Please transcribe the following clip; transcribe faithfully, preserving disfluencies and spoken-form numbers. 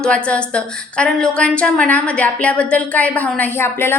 महत्त्वाचं असतं, कारण लोकांच्या मनामध्ये आपल्याबद्दल काय भावना हे आपल्याला.